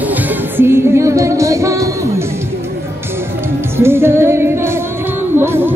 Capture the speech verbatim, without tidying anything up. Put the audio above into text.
自幼不愛貪，絕對不貪玩。